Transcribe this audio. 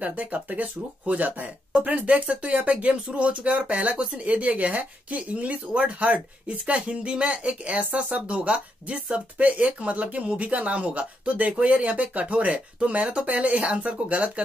करते हैं कब तक ये शुरू हो जाता है। तो फ्रेंड्स देख सकते हो यहाँ पे गेम शुरू हो चुका है और पहला क्वेश्चन ये दिया गया है कि English word hard, इसका हिंदी में एक ऐसा शब्द होगा जिस शब्द पे एक मतलब कि मूवी का नाम होगा। तो देखो यार यहाँ पे कठोर है, तो मैंने तो पहले ये आंसर को गलत कर